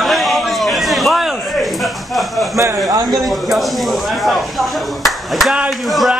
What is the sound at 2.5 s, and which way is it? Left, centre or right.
Speech, right.